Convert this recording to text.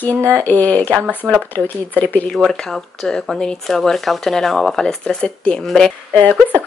E che al massimo la potrei utilizzare per il workout quando inizio la workout nella nuova palestra a settembre. Questa qui.